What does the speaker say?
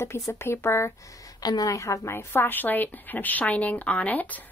The piece of paper, and then I have my flashlight kind of shining on it.